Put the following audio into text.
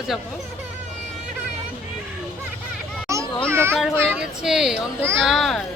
যাব। অন্ধকার হয়ে গেছে, অন্ধকার।